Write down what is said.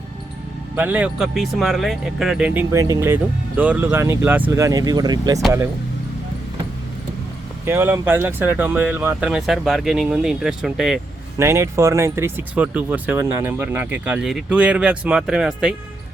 బండ్లే ఒక్క పీస్ మారలే, ఎక్కడ denting painting లేదు. డోర్లు కానీ గ్లాసులు కానీ ఏవి కూడా రీప్లేస్ కాలేవు. కేవలం 10,90,000 మాత్రమే సార్. బార్గెనింగ్ ఉంది. ఇంట్రెస్ట్ ఉంటే 9849364247 నా నెంబర్, నాకే కాల్ చేయరి. Two air bags మాత్రమే వస్తాయి.